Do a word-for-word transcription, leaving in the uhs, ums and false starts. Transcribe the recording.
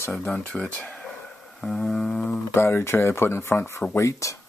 I've done to it. Uh, battery tray I put in front for weight.